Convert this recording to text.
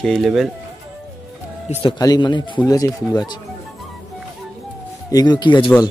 সেই লেভেল তো খালি মানে ফুল গাছে ফুল গাছ। এগুলো কি গাছ বল?